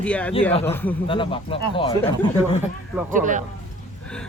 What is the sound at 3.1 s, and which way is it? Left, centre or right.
Speech, centre.